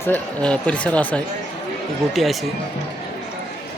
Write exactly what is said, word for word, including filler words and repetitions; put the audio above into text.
परिसर असा आहे, ही गोटी अशी.